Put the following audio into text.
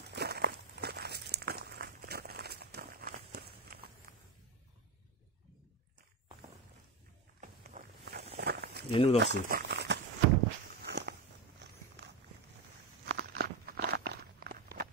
沿路都是。